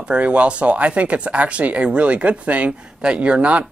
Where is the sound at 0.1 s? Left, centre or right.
Right.